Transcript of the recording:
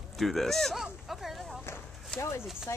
Do this. Oh, okay, that helps. Joe is excited.